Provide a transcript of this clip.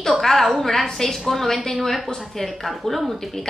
Cada uno eran 6,99, pues hacer el cálculo, multiplicar.